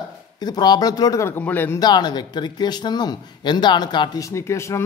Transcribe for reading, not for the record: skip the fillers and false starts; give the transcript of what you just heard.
ഇത് പ്രോബ്ലത്തിലോട്ട് കിടക്കുമ്പോൾ എന്താണ് വെക്ടർ ഇക്വേഷൻ എന്നും എന്താണ് കാർട്ടീഷ്യൻ ഇക്വേഷൻ.